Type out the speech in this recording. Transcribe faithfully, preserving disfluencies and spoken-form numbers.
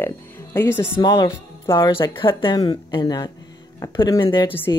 I use the smaller flowers. I cut them and I, I put them in there to see.